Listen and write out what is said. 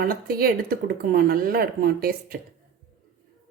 மணத்தையே எடுத்து கொடுக்குமா, நல்லா இருக்குமா டேஸ்ட்டு.